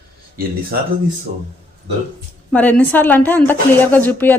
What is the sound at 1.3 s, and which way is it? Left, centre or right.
Speech, right.